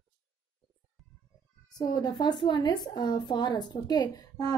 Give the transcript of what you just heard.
So the first one is forest. Okay.